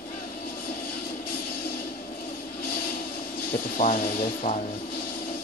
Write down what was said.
Get the flying ray, get a flying ray.